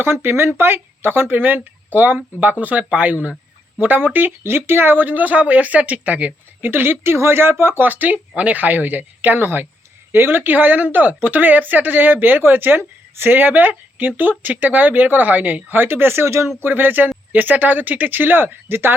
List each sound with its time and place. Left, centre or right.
0.0 s speech: right
6.7 s speech: right
16.6 s speech: right